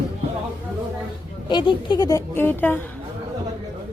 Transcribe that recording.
এদিক থেকে এটা।